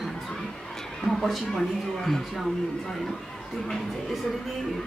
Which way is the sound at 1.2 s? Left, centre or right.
Centre.